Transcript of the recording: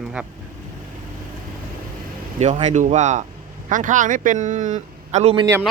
ครับ เดี๋ยวให้ดูว่าข้างๆนี่เป็นอลูมิเนียมเนาะ